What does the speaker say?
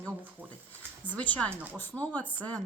Нього входить. Звичайно, основа — це